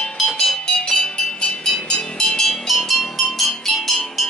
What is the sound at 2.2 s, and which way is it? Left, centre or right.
Cowbell, centre.